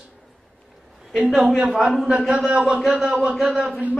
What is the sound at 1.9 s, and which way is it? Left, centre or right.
A man's voice, centre.